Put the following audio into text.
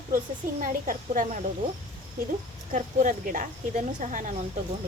Processing ಮಾಡಿ ಕರ್ಪೂರ ಮಾಡೋದು. ಇದು ಕರ್ಪೂರದ ಗಿಡ, ಇದನ್ನು ಸಹ ನಾನು ಒಂದು ತೊಗೊಂಡಿದ್ದೀನಿ.